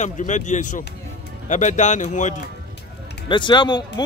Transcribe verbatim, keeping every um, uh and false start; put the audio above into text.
Dwumadie so ɛbɛdan ne ho adi. Mesrɛ mo mo.